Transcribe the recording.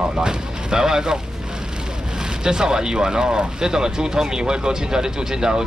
来，来我来讲，这瘦肉鱼丸哦，这当然煮汤面火锅，凊彩你煮凊彩好。